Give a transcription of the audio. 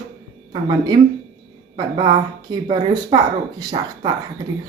tang ban im, bad ba kiba riewspah ruh ki shah ktah ha kane ka.